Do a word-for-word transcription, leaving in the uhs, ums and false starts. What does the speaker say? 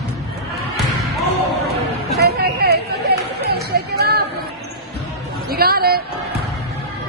Hey, hey, hey, it's okay, it's okay. Shake it off. You got it.